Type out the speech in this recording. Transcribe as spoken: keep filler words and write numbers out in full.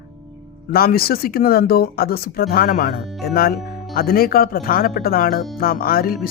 നാം വിശ്വസിക്കുന്നതെന്തോ അത് സുപ്രധാനമാണ്. എന്നാൽ അതിനേക്കാൾ പ്രധാനപ്പെട്ടതാണ് നാം ആരിൽ.